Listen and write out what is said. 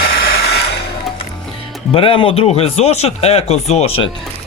Беремо другий зошит, еко-зошит.